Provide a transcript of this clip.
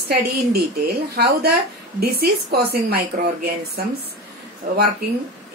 Study in detail how the disease causing microorganisms working.